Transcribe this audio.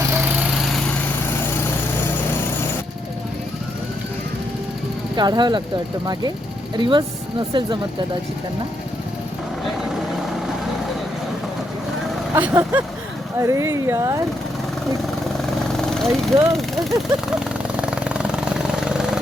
काढावं लागतं वाटतं मागे, रिवर्स नसेल जमत कदाचित त्यांना. अरे यार, ऐ ग.